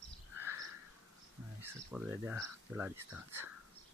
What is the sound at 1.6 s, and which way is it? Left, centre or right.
Speech, centre.